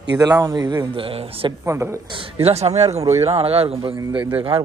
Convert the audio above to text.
இதெல்லாம் வந்து இது இந்த செட் பண்ணுறது இதெல்லாம் செமையாக இருக்கும் ப்ரோ. இதெல்லாம் அழகாக இருக்கும் ப்ரோ. இந்த கார்.